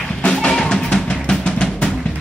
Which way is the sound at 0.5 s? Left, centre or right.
Centre.